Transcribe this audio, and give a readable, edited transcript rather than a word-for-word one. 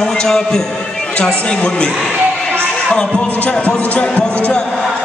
I want y'all up here. Y'all sing with me. Hold on, pause the track, pause the track, pause the track.